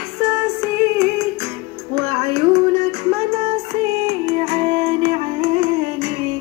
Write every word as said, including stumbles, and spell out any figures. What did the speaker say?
إحساسي وعيونك مناسي، عيني عيني.